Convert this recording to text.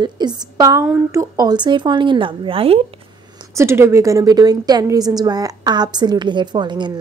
Is bound to also hate falling in love, right? So today we're going to be doing 10 reasons why I absolutely hate falling in